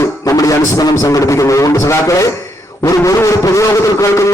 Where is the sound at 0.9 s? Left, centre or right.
Left.